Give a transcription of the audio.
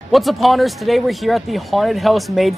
What's up, Haunters? Today we're here at the Haunted House Made